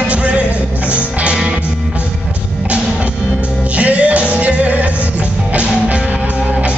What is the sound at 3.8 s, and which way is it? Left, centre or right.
Music, right.